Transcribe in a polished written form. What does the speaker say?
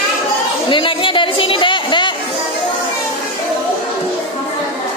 Ini naiknya dari sini, Dek, Dek.